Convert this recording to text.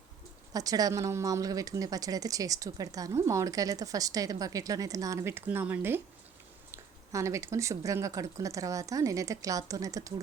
పచ్చడి మనం మామూలుగా పెట్టుకునే పచ్చడి అయితే చేసి చూపెడతాను. మామిడికాయలు అయితే ఫస్ట్ అయితే బకెట్లోనైతే నానబెట్టుకున్నామండి. నానబెట్టుకుని శుభ్రంగా కడుక్కున్న తర్వాత నేనైతే క్లాత్తోనైతే.